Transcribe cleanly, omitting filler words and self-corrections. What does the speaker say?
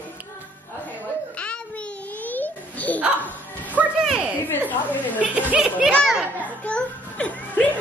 Okay, what? Oh, Cortez. You've been talking in the Go.